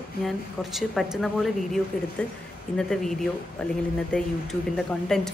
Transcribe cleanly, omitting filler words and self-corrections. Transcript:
ഞാൻ കുറച്ച് പറ്റുന്ന പോലെ വീഡിയോ ഒക്കെ എടുത്ത് ഇന്നത്തെ വീഡിയോ അല്ലെങ്കിൽ ഇന്നത്തെ യൂട്യൂബിന്റെ കണ്ടൻറ്റ്.